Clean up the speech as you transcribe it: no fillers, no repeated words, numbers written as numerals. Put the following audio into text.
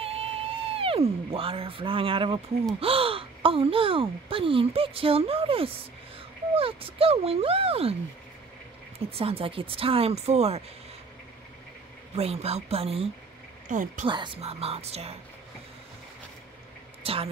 Water flying out of a pool. Oh no! Bunny and Bigtail notice! What's going on? It sounds like it's time for Rainbow Bunny and Plasma Monster. Time.